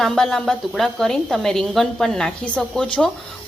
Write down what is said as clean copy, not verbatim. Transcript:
લાંબા લાંબા ટુકડા કરીને તમે રીંગણ પણ નાખી શકો છો.